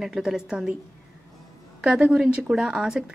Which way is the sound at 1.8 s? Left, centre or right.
Centre.